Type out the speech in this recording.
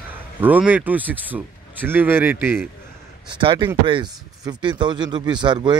Romi 26 chilli variety starting price 15,000 rupees are going.